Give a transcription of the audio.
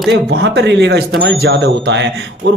हैं वहां पर रिले का इस्तेमाल ज्यादा होता है। और।